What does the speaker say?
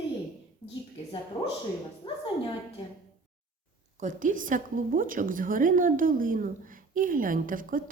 Дітки, запрошую вас на заняття. Котився клубочок з гори на долину, і гляньте, вкотився.